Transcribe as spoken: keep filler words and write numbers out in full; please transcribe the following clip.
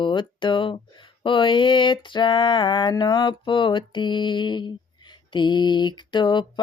ওহে ত্রাণপতি। তিক্ত।